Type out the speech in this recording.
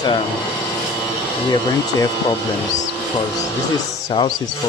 We are going to have problems because this is house is for.